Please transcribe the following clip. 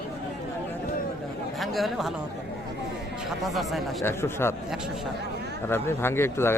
ভাঙ্গে হলে ভালো হতো। 7,000 চাই লাস্ট। 107। 107। আর আপনি ভাঙ্গে একটু জায়গা।